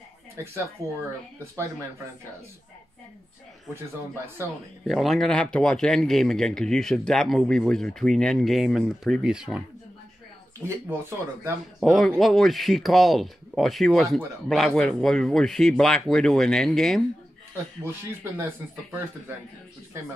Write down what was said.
Except for the Spider-Man franchise, which is owned by Sony. Yeah, well, I'm going to have to watch Endgame again because you said that movie was between Endgame and the previous one. Yeah, well, sort of. Oh, what was she called? Oh, she wasn't Widow. Black Widow. Was she Black Widow in Endgame? Well, she's been there since the first Avengers, which came out.